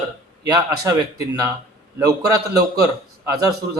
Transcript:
या अशा व्यक्तींना लवकरात लवकर आजार सुरू.